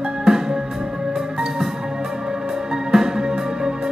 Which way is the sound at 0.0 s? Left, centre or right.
Centre.